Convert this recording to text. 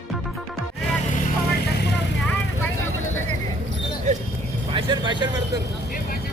ಭಾಷಣ ಮಾಡ್ತಾರೆ.